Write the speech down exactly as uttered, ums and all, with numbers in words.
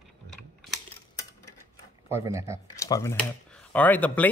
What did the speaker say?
Five and a half. Five and a half. All right, the blade.